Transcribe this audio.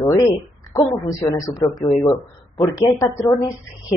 ve cómo funciona su propio ego, porque hay patrones